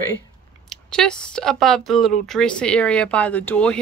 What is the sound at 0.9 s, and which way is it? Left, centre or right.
Speech, centre.